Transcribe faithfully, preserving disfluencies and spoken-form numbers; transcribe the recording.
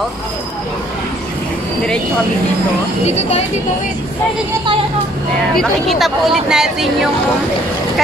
Diretso kami dito. Dito tayo, dito, wait. Dito tayo, no? Ayan, makikita po ulit natin yung